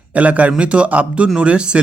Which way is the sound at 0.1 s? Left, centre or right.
Right.